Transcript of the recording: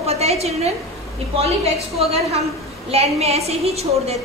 पता है चिल्ड्रन, ये पॉलीबैग्स को अगर हम लैंड में ऐसे ही छोड़ देते।